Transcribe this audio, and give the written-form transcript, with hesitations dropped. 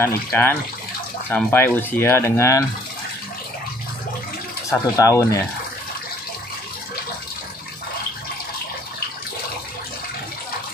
Ikan sampai usia dengan 1 tahun ya.